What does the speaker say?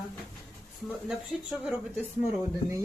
Напишіть, що ви робите з смородини.